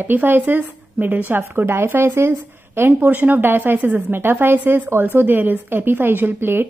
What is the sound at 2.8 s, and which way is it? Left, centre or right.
Speech, right.